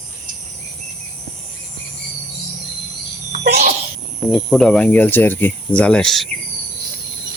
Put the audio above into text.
খোটা ভাঙ্গি গেছে আর কি জালের।